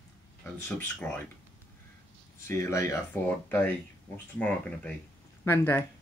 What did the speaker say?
And subscribe. See you later for day, what's tomorrow going to be? Monday.